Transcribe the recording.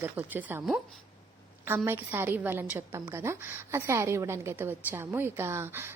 దగ్గరకు వచ్చేసాము. అమ్మాయికి శారీ ఇవ్వాలని చెప్పాం కదా, ఆ శారీ ఇవ్వడానికి అయితే వచ్చాము. ఇక.